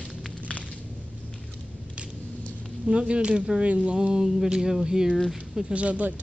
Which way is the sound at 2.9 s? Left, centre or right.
Right.